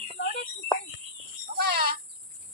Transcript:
বাবা।